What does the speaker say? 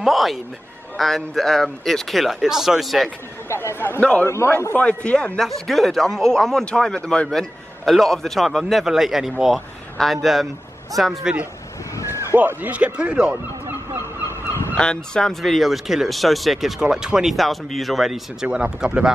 Mine. And it's killer. It's so sick. No, mine 5 p.m. That's good. I'm on time at the moment. A lot of the time. I'm never late anymore. And Sam's video. What? Did you just get pooed on? And Sam's video was killer. It was so sick. It's got like 20,000 views already since it went up a couple of hours.